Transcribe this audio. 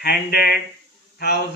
100, 1000.